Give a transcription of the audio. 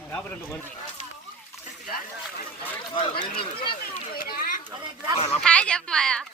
Hi చెప్పు మాయా.